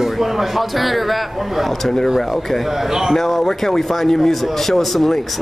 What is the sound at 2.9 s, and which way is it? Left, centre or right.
Speech, centre.